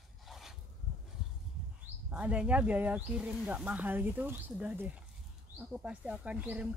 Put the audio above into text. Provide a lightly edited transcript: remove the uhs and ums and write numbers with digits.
Seandainya biaya kirim nggak mahal gitu, sudah deh. Aku pasti akan kirim.